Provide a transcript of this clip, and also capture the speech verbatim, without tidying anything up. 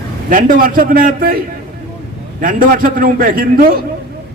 രണ്ട് വർഷത്തിനകത്ത്, രണ്ട് വർഷത്തിന് മുമ്പേ ഹിന്ദു.